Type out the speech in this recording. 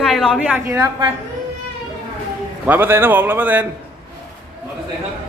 ไทยรอพี่อาคีนะครับไป 100% นะผม100% 100% ครับ